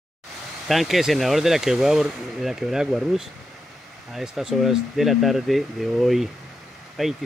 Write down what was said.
Tanque de senador de la quebrada Guarruz a estas horas de la tarde de hoy, 20.